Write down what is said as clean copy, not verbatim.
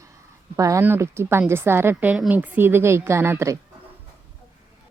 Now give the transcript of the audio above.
പഴം നുറുക്കി പഞ്ചസാര ഇട്ട് മിക്സ് ചെയ്ത് കഴിക്കാനത്രേ.